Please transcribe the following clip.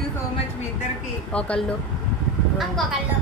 So much మీ ఇద్దరికి. ఒకళ్ళు. ఇంకొకళ్ళు.